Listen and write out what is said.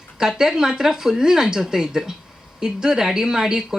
ಕತೆಗೆ ಮಾತ್ರ ಫುಲ್ ನನ್ನ ಜೊತೆ ಇದ್ದರು, ಇದ್ದು ರೆಡಿ ಮಾಡಿ.